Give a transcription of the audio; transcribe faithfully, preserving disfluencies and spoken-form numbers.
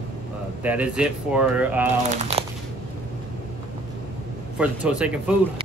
Uh, that is it for um, for the Tosakin food.